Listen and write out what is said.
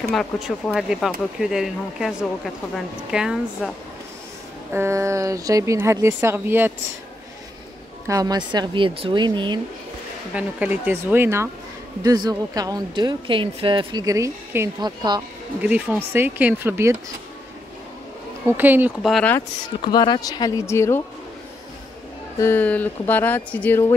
كما راكم تشوفوا هاد les barbecues دايرينهم 15.95. جايبين هاد les serviettes، ها هما serviettes زوينين، بانو qualité زوينة، 2.42. كاين في ال gris، كاين في هكا gris foncé، كاين في الأبيض، وكاين الكبارات. الكبارات شحال يديروا؟ الكبارات يديروا.